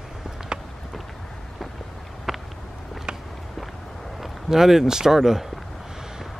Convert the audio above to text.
Now, I didn't start a